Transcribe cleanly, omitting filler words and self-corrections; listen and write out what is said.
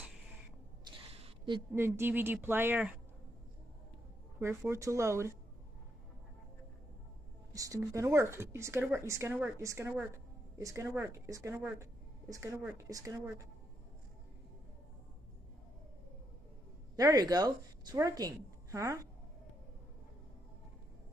The DVD player. Wait for it to load. This thing's gonna work. It's gonna work. It's gonna work. It's gonna work. It's gonna work. It's gonna work. It's gonna work. It's gonna work. There you go. It's working, huh?